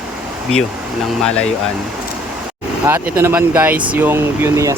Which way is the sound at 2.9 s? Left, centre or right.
Centre.